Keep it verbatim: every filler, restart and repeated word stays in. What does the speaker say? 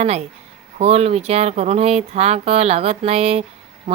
नाही. खोल विचार करूनही थाक लागत नाही.